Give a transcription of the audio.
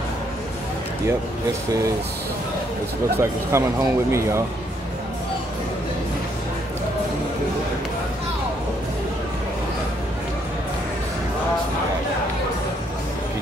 Yep, this looks like it's coming home with me, y'all.